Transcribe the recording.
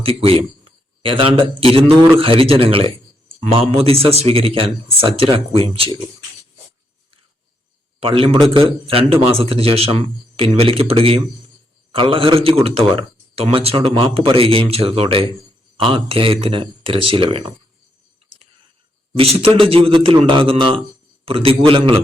പ്രാർത്ഥിക്കുകയും ഏതാണ്ട് 200 ഹരിജനങ്ങളെ മാമ്മോദീസ സ്വീകരിക്കാൻ സജ്ജരാക്കുകയും ചെയ്തു. പള്ളിമുടക്ക് 2 മാസത്തിനു ശേഷം പിൻവലിക്കപ്പെടുകയും കള്ളഹർജി കൊടുത്തവർ തൊമ്മച്ചനോട് മാപ്പ് പറയുകയും ചെയ്തതോടെ ആ അധ്യായത്തിന് തിരശ്ശീല വീണു. വിശുദ്ധരുടെ ജീവിതത്തിൽ ഉണ്ടാകുന്ന പ്രതികൂലങ്ങളും.